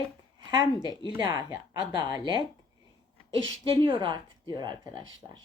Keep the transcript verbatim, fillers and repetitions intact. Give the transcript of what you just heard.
Hem de ilahi adalet eşitleniyor artık diyor arkadaşlar.